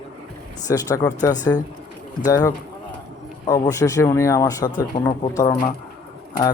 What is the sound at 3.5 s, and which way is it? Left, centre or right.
Speech, centre.